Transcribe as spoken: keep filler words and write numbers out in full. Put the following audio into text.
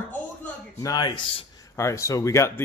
Old luggage. Nice. All right, so we got the